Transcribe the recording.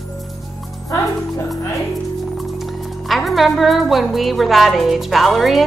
Hi, Sky. I remember when we were that age, Valerie.